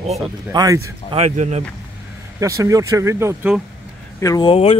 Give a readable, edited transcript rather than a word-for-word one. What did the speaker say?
Sad gde? Ajde, ajde. Ne. Ja sam juče video tu, jel u ovoj